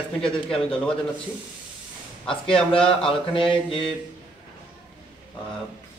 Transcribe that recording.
মিডিয়াদেরকে আমি ধন্যবাদ জানাচ্ছি। আজকে আমরা এখানে যে